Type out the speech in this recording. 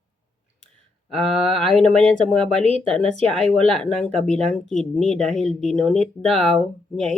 Ayon naman yan sa mga balita na siya ay wala ng kabilang kidney dahil dinonate daw niya.